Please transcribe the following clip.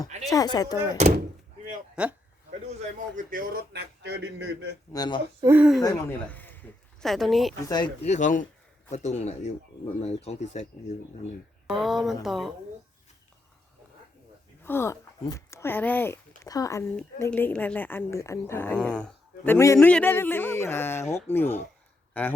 ใช่ใส่ตรงไหน พี่เมียว ฮะ ไปดูใส่หม้อก๋วยเตี๋ยวรสหนักเจอดินหนืดเลย นั่นวะใส่หมองนี่แหละ ใส่ตรงนี้ พี่แซกคือของประตุงน่ะอยู่ในของพี่แซกอยู่นั่นน่ะ อ๋อ มันต่อพ่อ หึ พ่ออยากได้ท่ออันเล็กๆหลายๆอันหรืออันเท่าอันเนี้ยแต่หนูอยากได้เล็กๆ 4 5 6 นิ้ว5